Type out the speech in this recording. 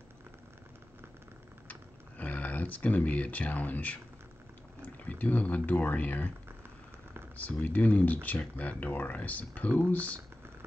That's going to be a challenge. We do have a door here, so we do need to check that door, I suppose.